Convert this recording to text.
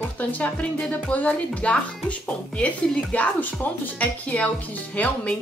Importante é aprender depois a ligar os pontos. E esse ligar os pontos é que é o que realmente